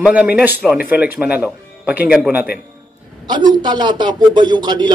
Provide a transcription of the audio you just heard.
Mga ministro ni Felix Manalo. Pakinggan po natin. Anong talata po ba yung kanilang